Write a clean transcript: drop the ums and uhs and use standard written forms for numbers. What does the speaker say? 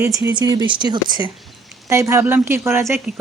ঝিরিঝিরি বৃষ্টি হচ্ছে, তাই ভাবলাম কি করা যায় কি।